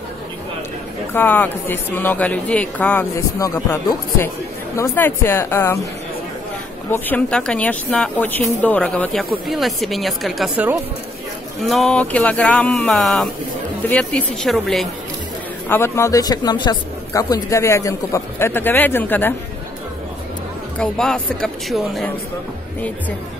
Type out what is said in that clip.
Как здесь много людей, как здесь много продукции. Но вы знаете, в общем-то, конечно, очень дорого. Вот я купила себе несколько сыров, но килограмм 2000 рублей. А вот молодой человек нам сейчас какую-нибудь говядинку. Это говядинка, да? Колбасы копченые. Видите?